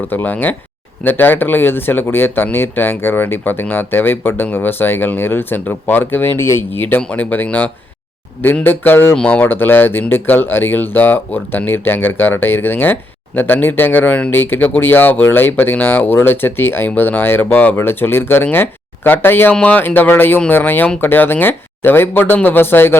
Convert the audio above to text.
கொடுத்துடலாங்க. இந்த டிராக்டரில் எழுதி செல்லக்கூடிய தண்ணீர் டேங்கர் வண்டி பார்த்திங்கன்னா தேவைப்படும் விவசாயிகள் நேரில் சென்று பார்க்க வேண்டிய இடம் அப்படின்னு பார்த்திங்கன்னா திண்டுக்கல் மாவட்டத்தில் திண்டுக்கல் அருகில் தான் ஒரு தண்ணீர் டேங்கர் கரெக்டாக இருக்குதுங்க. இந்த தண்ணீர் டேங்கர் வண்டி கேட்கக்கூடிய விலை பார்த்திங்கன்னா 1,50,000 ரூபாய் விலை சொல்லியிருக்காருங்க. கட்டாயமாக இந்த விலையும் நிர்ணயம் கிடையாதுங்க. தேவைப்படும் விவசாயிகள்.